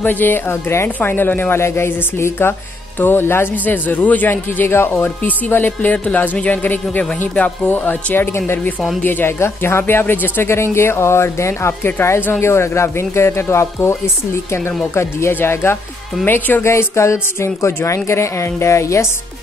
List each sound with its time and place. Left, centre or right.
0.0 s speech: left
0.5 s speech: left
0.8 s a woman's voice: left
3.5 s speech: left
4.3 s a woman's voice: left
5.7 s speech: left
9.0 s speech: left
9.4 s speech: left
16.3 s speech: left
16.6 s a woman's voice: left